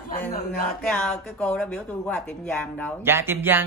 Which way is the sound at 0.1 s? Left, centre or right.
Centre.